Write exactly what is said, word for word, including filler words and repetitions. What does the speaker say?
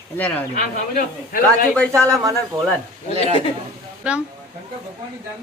એટલે રાવ. કાચી પૈસા આલે મને ભોલાન. એટલે રાવ.